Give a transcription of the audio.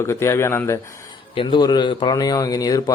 தேவையான அந்த எந்த ஒரு பலனையும் இங்கே நீ.